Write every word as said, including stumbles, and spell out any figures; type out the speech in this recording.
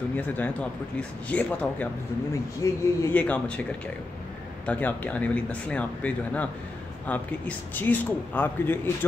दुनिया से जाएँ तो आपको एटलीस्ट ये पता हो कि आप इस दुनिया में ये ये ये ये काम अच्छे करके आए हो, ताकि आपके आने वाली नस्लें आप पे जो है ना, आपके इस चीज़ को, आपके जो एक जो।